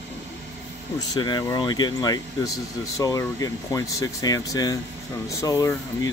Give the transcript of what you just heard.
We're sitting at, we're only getting like, this is the solar, we're getting 0.6 amps in from the solar.